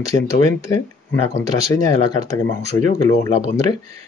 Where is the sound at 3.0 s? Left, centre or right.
Centre.